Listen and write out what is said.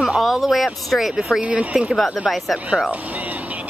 Come all the way up straight before you even think about the bicep curl.